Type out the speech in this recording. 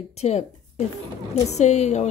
Tip, if let's say I